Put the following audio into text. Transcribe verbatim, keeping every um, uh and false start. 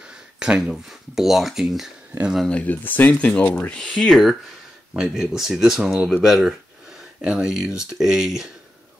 kind of blocking. And then I did the same thing over here. Might be able to see this one a little bit better. And I used a